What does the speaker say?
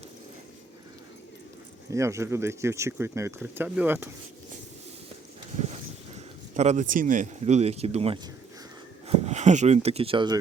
Є вже люди, які очікують на відкриття білету. Традиційні люди, які думають, що він такий час вже.